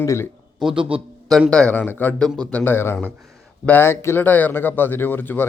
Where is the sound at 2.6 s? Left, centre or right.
Left.